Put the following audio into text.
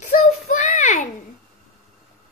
So fun!